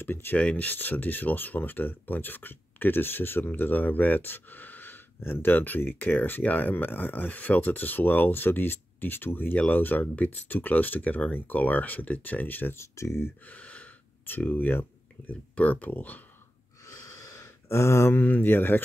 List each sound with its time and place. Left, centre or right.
0.0 s speech: left
0.4 s speech: left
12.7 s speech: left
13.5 s gasp: left
14.2 s speech: left
16.8 s a sound: left
18.1 s speech: left